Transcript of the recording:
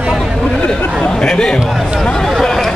È vero.